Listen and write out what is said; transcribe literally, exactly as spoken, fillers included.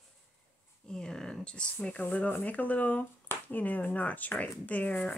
And just make a little, make a little, you know, notch right there.